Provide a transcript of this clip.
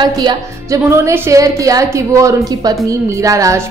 किया जब उन्होंने शेयर किया कि वो और उनकी पत्नी मीरा।